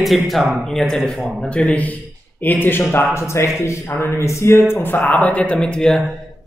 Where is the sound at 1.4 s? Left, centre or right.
Centre.